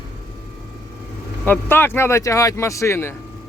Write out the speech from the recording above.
От так треба тягати машини.